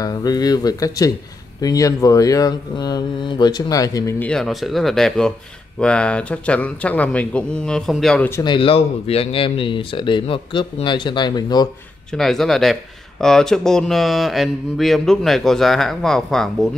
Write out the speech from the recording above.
Review về cách chỉnh. Tuy nhiên với chiếc này thì mình nghĩ là nó sẽ rất là đẹp rồi. Và chắc là mình cũng không đeo được chiếc này lâu, bởi vì anh em thì sẽ đến và cướp ngay trên tay mình thôi. Chiếc này rất là đẹp. Chiếc Ball and BMW này có giá hãng vào khoảng 4.